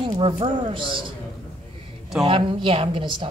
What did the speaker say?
Reversed. Don't. I'm going to stop.